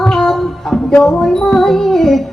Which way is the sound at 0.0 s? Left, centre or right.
Centre.